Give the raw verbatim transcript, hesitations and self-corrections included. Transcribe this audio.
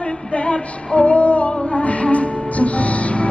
That's all I have to.